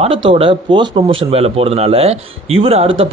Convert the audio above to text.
படத்தோட post promotion வேலை போறதுனால இவர் அடுத்த